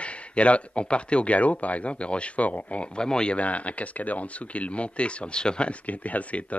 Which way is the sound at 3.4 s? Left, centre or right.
Left.